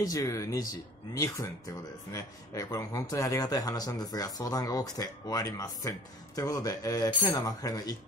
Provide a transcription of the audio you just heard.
22時2分ということですね。これも本当にありがたい話なんですが、相談が多くて終わりません。ということで、プレナ幕張の1